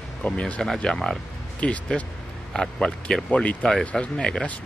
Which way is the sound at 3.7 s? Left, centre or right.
Centre.